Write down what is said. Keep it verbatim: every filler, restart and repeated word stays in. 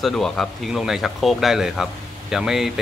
สะดวกครับทิ้งลงในชักโครกได้เลยครับจะไม่